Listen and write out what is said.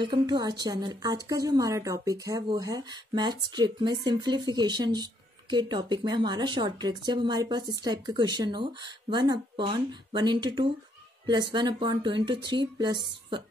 Welcome to our channel. आज का जो हमारा टॉपिक है वो है मैथ्स ट्रिक में सिंप्लीफिकेशन के टॉपिक में हमारा शॉर्ट ट्रिक्स। जब हमारे पास इस टाइप के क्वेश्चन हो 1 upon 1 into 2 plus 1 upon 2 into 3 plus